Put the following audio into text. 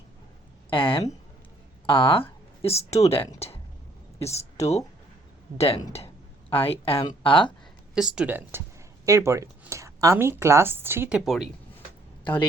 am a student, student, I am a student. এরপরে আমি class থ্রিতে পড়ি। তাহলে।